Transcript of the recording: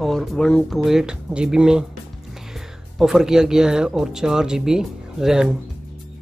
और 128 GB में offer किया गया है और 4 GB RAM.